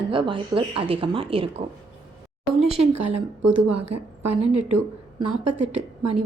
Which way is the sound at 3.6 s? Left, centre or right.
Right.